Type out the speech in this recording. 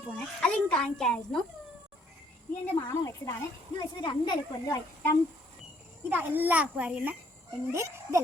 പോണേ, അല്ലെങ്കിൽ കാണിക്കാമായിരുന്നു. ഇത് എന്റെ മാമ വെച്ചതാണ്. ഇത് വെച്ചത് 2.5 കൊല്ലമായി. ഇതാ എല്ലാവർക്കും അറിയുന്ന എന്റെ.